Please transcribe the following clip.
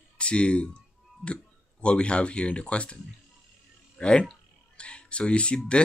to what we have here in the question, right? So you see